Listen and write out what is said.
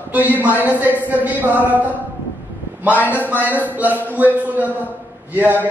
तो ये minus x करके ही बाहर आता, minus minus plus 2x हो जाता, ये आ गया।